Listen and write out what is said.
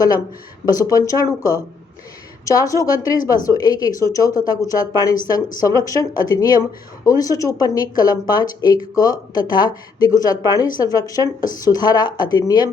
કલમ 295 ક, 429, 201, 114 તથા ગુજરાત પ્રાણી સંરક્ષણ અધિનિયમ 1954ની કલમ 5(1) ક તથા the Gujarat પ્રાણી સંરક્ષણ સુધારા અધિનિયમ.